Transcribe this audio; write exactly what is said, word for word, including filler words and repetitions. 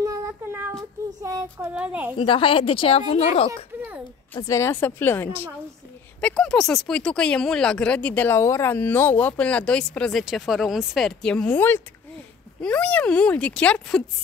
Noroc când am auzit se colorez. Da, aia de ce ai avut noroc? Îți venea să plângi. Păi cum poți să spui tu că e mult la grădii de la ora nouă până la douăsprezece fără un sfert? E mult? Nu e mult, e chiar puțin.